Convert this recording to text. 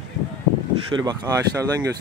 Şöyle bak ağaçlardan göster.